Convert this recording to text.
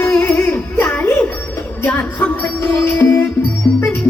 ใหญ่ อย่าทำเป็นเยเป็น